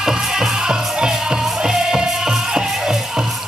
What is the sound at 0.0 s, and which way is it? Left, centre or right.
Music, centre.